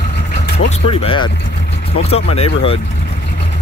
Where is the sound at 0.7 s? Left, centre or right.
Left.